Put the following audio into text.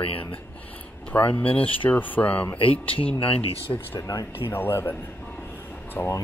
Prime Minister from 1896 to 1911. It's a long